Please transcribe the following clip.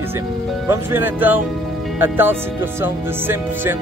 Exemplo. Vamos ver então a tal situação de 100%